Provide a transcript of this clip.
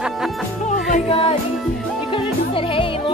Oh my God. You could have just said, hey,